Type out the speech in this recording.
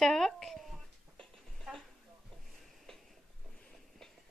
Так.